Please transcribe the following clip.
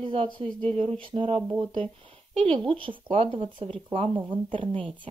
Реализацию изделий ручной работы или лучше вкладываться в рекламу в интернете.